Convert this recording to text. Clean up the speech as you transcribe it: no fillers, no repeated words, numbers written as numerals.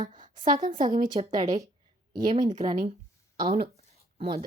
సగం సగమే చెప్తాడే. ఏమైంది గ్రాని? అవును.